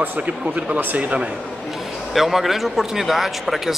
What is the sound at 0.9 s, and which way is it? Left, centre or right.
Speech, right.